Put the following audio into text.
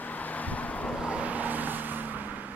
(no speech)